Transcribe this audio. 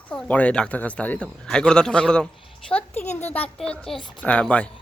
পরে ডাক্তার কাছে দাঁড়িয়ে তারপরে হাই করে দাও, টাটা করে দাও। সত্যি কিন্তু ডাক্তার। হ্যাঁ, বাই।